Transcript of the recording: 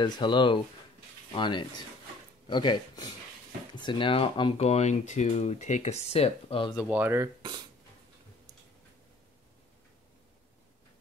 Hello on it. Okay, so now I'm going to take a sip of the water.